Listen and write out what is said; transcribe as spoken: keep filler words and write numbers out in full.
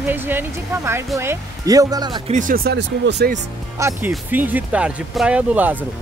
Regiane de Camargo e... E eu, galera, Christian Salles com vocês aqui, fim de tarde, Praia do Lázaro.